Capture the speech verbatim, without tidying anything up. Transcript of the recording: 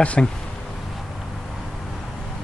Passing.